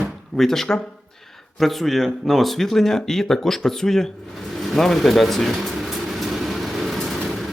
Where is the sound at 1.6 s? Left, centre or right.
Centre.